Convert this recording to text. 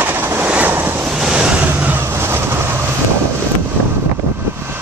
(no speech)